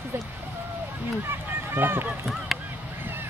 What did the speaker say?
He's like,